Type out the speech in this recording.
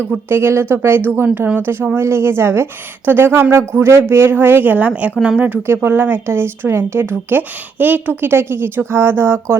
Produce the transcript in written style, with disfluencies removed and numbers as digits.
ঘুরতে গেলে তো প্রায় 2 ঘন্টার মতো সময় লেগে যাবে। তো দেখো আমরা ঘুরে বের হয়ে গেলাম। এখন আমরা ঢুকে পড়লাম একটা রেস্টুরেন্টে। ঢুকে এই টুকিটাকি কিছু খাওয়া দাওয়া।